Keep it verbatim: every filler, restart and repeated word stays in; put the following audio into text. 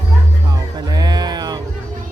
เข้าไปแล้ว.